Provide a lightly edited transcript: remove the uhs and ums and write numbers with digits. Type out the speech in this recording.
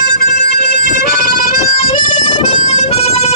(no speech)